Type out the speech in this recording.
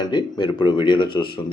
అండి, మీరు ఇప్పుడు వీడియోలో చూస్తుంది.